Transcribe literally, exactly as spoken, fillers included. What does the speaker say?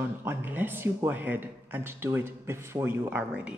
Unless you go ahead and do it before you are ready.